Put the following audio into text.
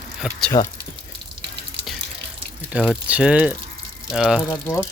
আচ্ছা, এটা হচ্ছে 10।